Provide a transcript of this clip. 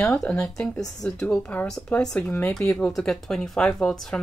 Out, and I think this is a dual power supply, so you may be able to get 25 volts from